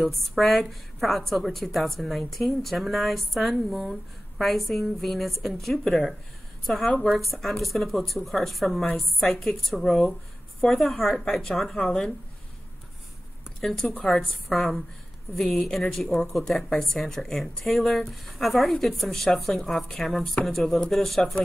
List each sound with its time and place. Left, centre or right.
0.0 s a woman's voice: centre
6.9 s a woman's voice: centre
7.2 s a woman's voice: centre
13.6 s a woman's voice: centre